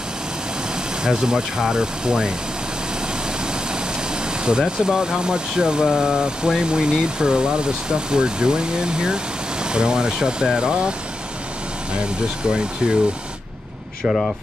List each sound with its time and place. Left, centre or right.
1.0 s speech: centre
3.7 s speech: right
12.8 s speech: right